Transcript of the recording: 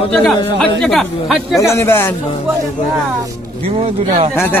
টাকা, 60 টাকা, 60 টাকা। নেবেন? হ্যাঁ।